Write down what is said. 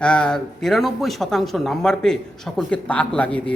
93% number পেয়ে সকলকে তাক লাগিয়ে দিয়ে।